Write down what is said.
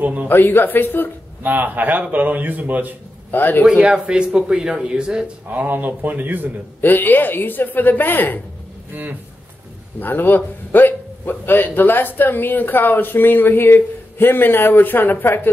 No. Oh, you got Facebook? Nah, I have it, but I don't use it much. I do. Wait, you have Facebook, but you don't use it? I don't have no point in using it. Yeah, use it for the band. Might as well. Wait, the last time me and Kyle and Shamin were here, him and I were trying to practice.